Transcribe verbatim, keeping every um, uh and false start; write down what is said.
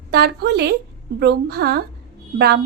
তার ফলে ব্রহ্মা ব্রাহ্মণ।